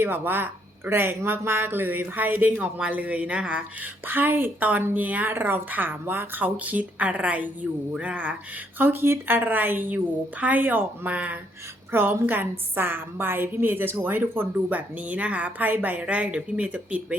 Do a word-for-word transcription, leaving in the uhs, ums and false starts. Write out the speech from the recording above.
แบบว่าแรงมากๆเลยไพ่เด้งออกมาเลยนะคะไพ่ตอนนี้เราถามว่าเขาคิดอะไรอยู่นะคะเขาคิดอะไรอยู่ไพ่ออกมาพร้อมกันสามใบพี่เมย์จะโชว์ให้ทุกคนดูแบบนี้นะคะไพ่ใบแรกเดี๋ยวพี่เมย์จะปิดไว้